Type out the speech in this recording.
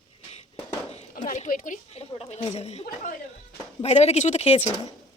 আমরা আরেকটু ওয়েট করি, এটা পুরোটা হয়ে যাবে। বাইরে বাইরে কিছু তো খেয়েছে।